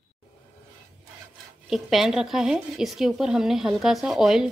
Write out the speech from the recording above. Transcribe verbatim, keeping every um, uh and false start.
एक पैन रखा है, इसके ऊपर हमने हल्का सा ऑयल।